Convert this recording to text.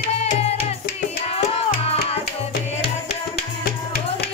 रे रसिया आज बिरज में होली।